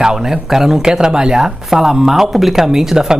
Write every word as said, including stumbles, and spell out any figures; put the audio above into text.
Né? O cara não quer trabalhar, fala mal publicamente da família.